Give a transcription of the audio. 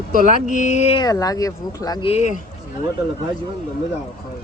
તો લાગી લાગે, ભૂખ લાગી. હોટલ ભાજી હોય ને તો મજા આવે ખાવાની.